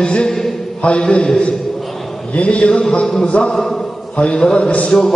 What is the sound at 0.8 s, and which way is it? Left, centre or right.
Speech, left.